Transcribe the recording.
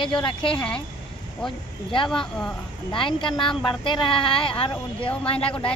ये जो रखे हैं वो जब डाइन का नाम बढ़ते रहा है और जो महिला को डाइन।